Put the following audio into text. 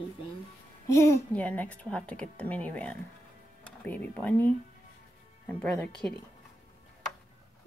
Minivan. Yeah, next we'll have to get the minivan. Baby Bunny and Brother Kitty.